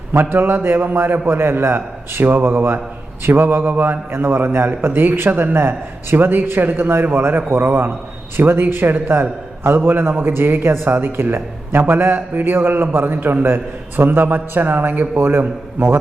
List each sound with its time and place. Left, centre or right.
0.1 s a man's voice: right